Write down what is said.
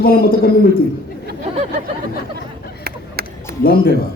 तुम्हाला मतं कमी मिळतील, लांब ठेवा.